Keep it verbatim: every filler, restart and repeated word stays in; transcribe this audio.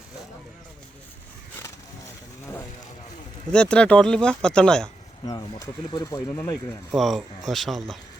ഇത് എത്ര ടോട്ടൽ ഇപ്പോൾ? പത്തെണ്ണായോ? ആ, മൊത്തത്തിൽ ഇപ്പോൾ ഒരു പതിനൊന്നെണ്ണം അയക്കണേ ഞാൻ. ഓ, മാഷാ അല്ലാ.